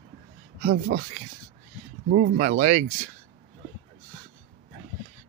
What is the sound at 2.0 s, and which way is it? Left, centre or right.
Speech, right.